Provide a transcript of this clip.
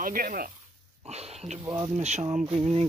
आ गए ना, जो बाद में शाम को इवनिंग।